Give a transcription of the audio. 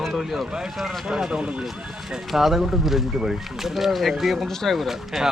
হ্যাঁ, আধা ঘন্টা ঘুরে যেতে পারি। একদিকে 50 টাকা করে।